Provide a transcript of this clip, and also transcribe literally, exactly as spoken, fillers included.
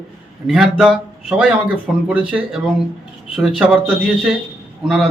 নিহারদা, সবাই আমাকে ফোন করেছে এবং শুভেচ্ছা বার্তা দিয়েছে ওনারা।